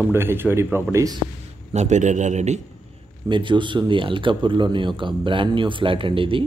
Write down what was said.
Welcome to HYD properties. నా పేరు ఎర్రారెడ్డి. మీరు చూస్తుంది అల్కాపూర్లోని ఒక brand new flat అండి. ఇది.